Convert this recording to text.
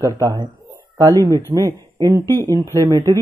करता है। काली मिर्च में एंटी इन्फ्लेमेटरी।